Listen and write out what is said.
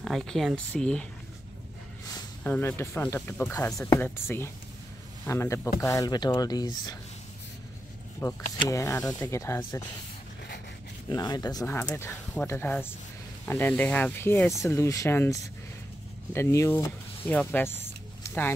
I can't see. I don't know if the front of the book has it. Let's see. I'm in the book aisle with all these books here. I don't think it has it. No, it doesn't have it. What it has. And then they have here Solutions, the New York Best Time.